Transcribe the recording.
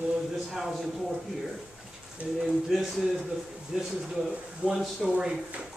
This housing toward here, and then this is the one-story.